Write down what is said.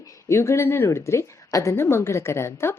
ಇವುಗಳನ್ನ ನೋಡಿದ್ರೆ ಅದನ್ನ ಮಂಗಳಕರ ಅಂತ.